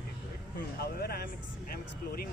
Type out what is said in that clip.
To it. However, I am exploring.